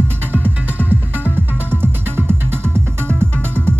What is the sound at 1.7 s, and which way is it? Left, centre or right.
Music, right.